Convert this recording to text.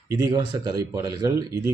இதிகாச கதைப்பாடல்கள்.